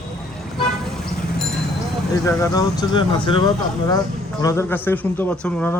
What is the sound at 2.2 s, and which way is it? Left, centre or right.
Speech, centre.